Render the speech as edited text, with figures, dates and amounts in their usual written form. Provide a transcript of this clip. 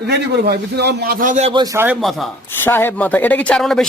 Ready করে ভাই, বুঝছেন? আমার মাথা দিয়ে একবার সাহেব মাথা। সাহেব মাথা। এটা কি 4 মানে বেশি?